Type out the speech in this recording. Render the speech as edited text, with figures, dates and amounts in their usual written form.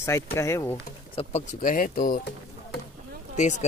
Side का है वो सब पक चुका है, तो टेस्ट कर।